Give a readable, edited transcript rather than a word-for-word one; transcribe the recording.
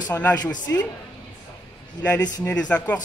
Son âge aussi, il allait signer les accords.